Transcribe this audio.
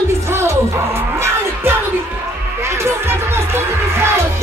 These hoes. Now you down these. I do like I'm these hoes.